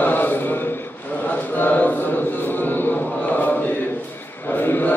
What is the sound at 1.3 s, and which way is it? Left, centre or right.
Chant, left.